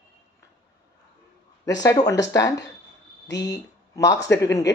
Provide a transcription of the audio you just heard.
Let's try to understand the marks that you can get.